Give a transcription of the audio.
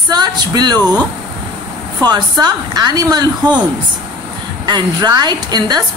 Search below for some animal homes and write in the